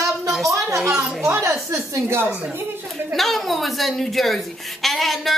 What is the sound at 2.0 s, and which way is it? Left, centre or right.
Speech, right.